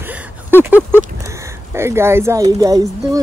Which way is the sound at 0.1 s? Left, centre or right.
Centre.